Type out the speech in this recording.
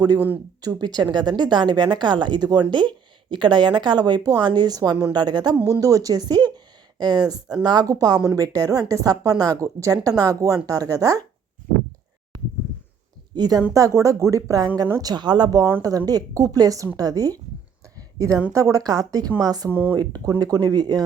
గుడి చూపించాను కదండి, దాని వెనకాల ఇదిగోండి ఇక్కడ వెనకాల వైపు ఆంజనేయ స్వామి ఉన్నాడు కదా, ముందు వచ్చేసి నాగుపామును పెట్టారు. అంటే సర్పనాగు, జంట నాగు అంటారు కదా. ఇదంతా కూడా గుడి ప్రాంగణం చాలా బాగుంటుందండి, ఎక్కువ ప్లేస్ ఉంటుంది. ఇదంతా కూడా కార్తీక మాసము కొన్ని కొన్ని.